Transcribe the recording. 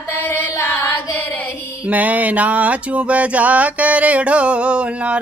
लाग रही। मैं नाचूं बजा कर ढोल।